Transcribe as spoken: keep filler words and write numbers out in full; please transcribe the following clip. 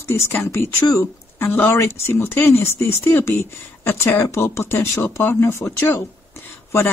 This can be true, and Laurie simultaneously still be a terrible potential partner for Joe. What